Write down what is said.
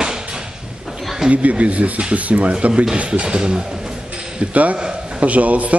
Не бегай здесь, это снимает. Обойди с той стороны. Итак, пожалуйста.